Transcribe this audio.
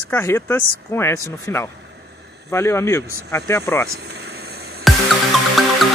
Carretas com S no final. Valeu, amigos. Até a próxima.